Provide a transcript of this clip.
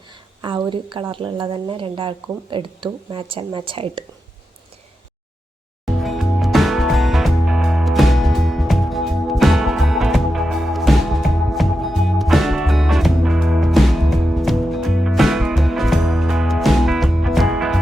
ആ ഒരു കളറിലുള്ള തന്നെ രണ്ടാൾക്കും എടുത്തു, മാച്ച് ആൻഡ് മാച്ചായിട്ട്.